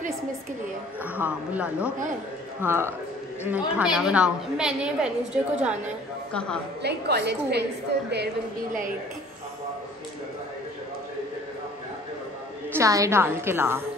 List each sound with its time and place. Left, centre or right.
1.1 s a woman's voice: centre
6.8 s a woman's voice: right
12.7 s a woman's voice: centre